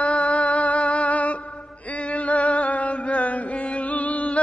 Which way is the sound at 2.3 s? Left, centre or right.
Left.